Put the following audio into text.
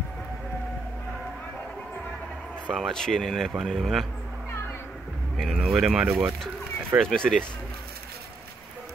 Farmer training up on them, you know. I don't know where them are do, but at first I see this.